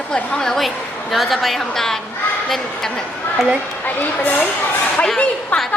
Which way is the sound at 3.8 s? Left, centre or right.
Left.